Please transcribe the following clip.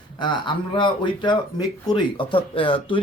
আমরা ওইটা মেক করেই, অর্থাৎ তৈরি।